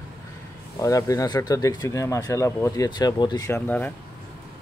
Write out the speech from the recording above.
और आप dinner set तो देख चुके हैं, माशाल्लाह बहुत ही अच्छा है, बहुत ही शानदार है।